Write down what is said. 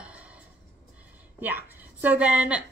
Yeah. So then